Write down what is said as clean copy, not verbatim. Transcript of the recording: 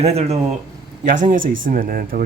얘네들도 야생에서 있으면은 벽을.